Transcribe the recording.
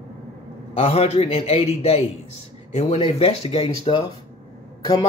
180 days. And when they investigating stuff, come